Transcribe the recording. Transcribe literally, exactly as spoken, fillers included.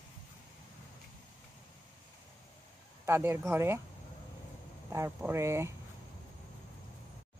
তাদের ঘরে। তারপরে।